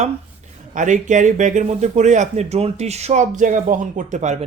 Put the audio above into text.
আর এই ক্যারি ব্যাগের মধ্যে করে আপনি ড্রোনটি সব জায়গায় বহন করতে পারবেন।